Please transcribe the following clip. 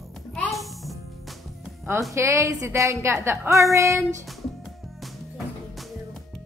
Hey. Okay, Zidan got the orange.